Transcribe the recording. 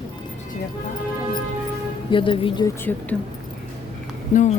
Ya da video çektim. Ne?